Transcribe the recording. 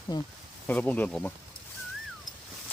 แล้ววงเดือนผมอ่ะ